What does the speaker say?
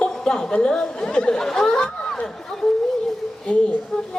ปุ๊บได้กันเลย นี่ พูด